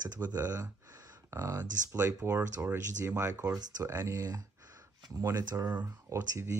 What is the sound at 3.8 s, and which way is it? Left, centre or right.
Speech, right.